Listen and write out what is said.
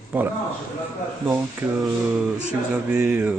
Voilà. Donc, si vous avez